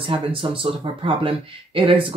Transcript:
Having some sort of a problem. It is.